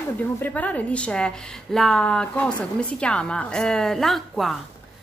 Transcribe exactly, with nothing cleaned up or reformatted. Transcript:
Dobbiamo preparare lì, c'è la cosa, come si chiama? Eh, l'acqua.